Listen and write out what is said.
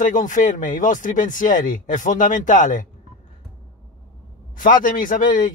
Conferme, i vostri pensieri, è fondamentale. Fatemi sapere.